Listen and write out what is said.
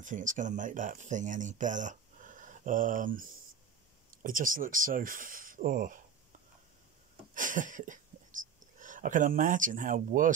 Think it's going to make that thing any better. It just looks so... Oh. I can imagine how worse.